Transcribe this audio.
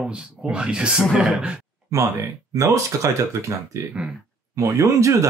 怖いですね。まあね、ナウシカ書いてあった時なんて、もう40代。